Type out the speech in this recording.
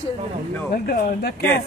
No. No, Yes.